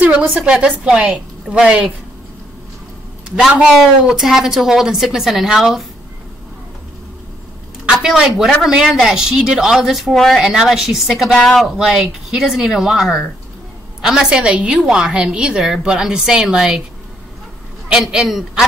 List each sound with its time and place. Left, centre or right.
0.2 s speech: centre
0.6 s a woman's voice: centre
4.0 s speech: centre
7.8 s a woman's voice: centre
17.8 s a woman's voice: centre